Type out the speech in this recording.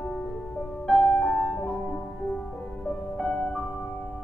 (no speech)